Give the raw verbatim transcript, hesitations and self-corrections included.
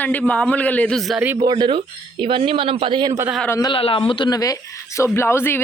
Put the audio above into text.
అండి, మామూలుగా లేదు. జరీ బోర్డరు. ఇవన్నీ మనం పదిహేను పదహారు వందలు అలా అమ్ముతున్నవే. సో బ్లౌజ్ ఈ.